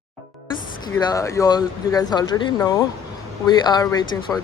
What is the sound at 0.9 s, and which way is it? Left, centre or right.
Speech, centre.